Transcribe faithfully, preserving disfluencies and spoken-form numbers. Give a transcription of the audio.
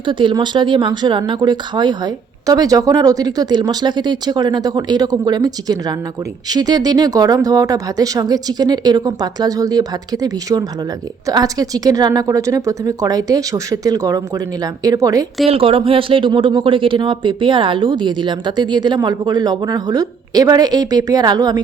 তো তেল মশলা দিয়ে মাংস রান্না করে খাওয়াই হয়, তবে যখন আর অতিরিক্ত তেল মশলা খেতে ইচ্ছে করে না তখন এইরকম করে আমি চিকেন রান্না করি। শীতের দিনে গরম ধোয়া ওঠা ভাতের সঙ্গে চিকেনের এরকম পাতলা ঝোল দিয়ে ভাত খেতে ভীষণ ভালো লাগে। তো আজকে চিকেন রান্না করার জন্য প্রথমে কড়াইতে সর্ষের তেল গরম করে নিলাম। এরপরে তেল গরম হয়ে আসলে ডুমো ডুমো করে কেটে নেওয়া পেঁপে আর আলু দিয়ে দিলাম। তাতে দিয়ে দিলাম অল্প করে লবণ আর হলুদ। এবারে এই পেঁপে আর আলু আমি